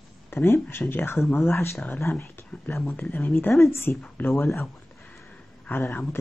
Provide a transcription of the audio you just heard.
تمام، عشان دي آخر مرة هشتغلها معاكي. العمود الامامي ده بنسيبه اللي هو الأول على العمود.